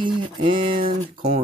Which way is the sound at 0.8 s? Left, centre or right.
Right.